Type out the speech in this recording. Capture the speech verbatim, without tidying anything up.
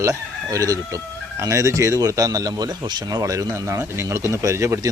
ഒരിത് കിട്ടും. അങ്ങനെ ഇത് ചെയ്ത് കൊടുത്താൽ നല്ലപോലെ വൃക്ഷങ്ങൾ വളരുന്നു എന്നാണ് നിങ്ങൾക്കൊന്ന് പരിചയപ്പെടുത്തി.